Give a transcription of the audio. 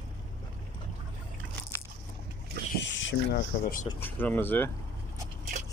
Şimdi arkadaşlar çupramızı.